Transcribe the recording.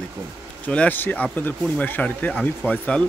আলাইকুম। চলে আসছি আপনাদের পূর্ণিমার শাড়িতে। আমি ফয়সাল।